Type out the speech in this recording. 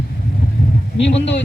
మీ ముందు.